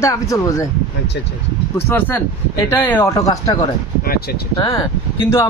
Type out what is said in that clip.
আমি চলবো যে। আচ্ছা আচ্ছা, বুঝতে পারছেন? এটা এই অটো কাজটা করে। আচ্ছা আচ্ছা। হ্যাঁ, কিন্তু।